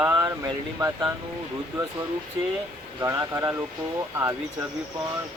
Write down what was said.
મેલડી માતાનું રુદ્ર સ્વરૂપ છે. ઘણા ખરા લોકો આવી છબી પણ.